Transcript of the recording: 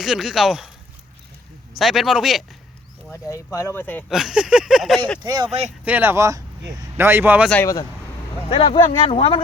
ขึ้นคือเก่า ใส่เป็นบ่ลูกพี่ เดี๋ยวพอเราไปใส่ เอาไปเทเอาไป เท่แล้วพอเนาะอีพอมาใส่มาสั่นใส่ละเพื่อนงานหัวมัน